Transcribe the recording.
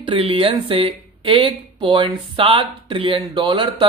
Trillion से 1.7 trillion dollar तक।